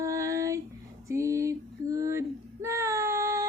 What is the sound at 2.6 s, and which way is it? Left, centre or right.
Child singing, centre.